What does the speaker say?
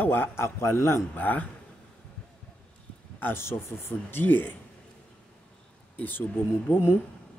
Wá akọ aláǹgbá, aṣọ funfun díẹ̀, èso bomubomu.